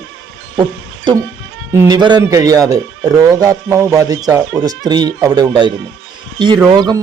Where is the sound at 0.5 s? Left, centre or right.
Centre.